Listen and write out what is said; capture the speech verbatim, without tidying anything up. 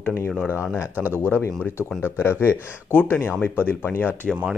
கூட்டணியுடனான தனது உறவை முறித்துக் கொண்ட பிறகு கூட்டணி அமைப்பதில் பணியாற்றிய மாநில.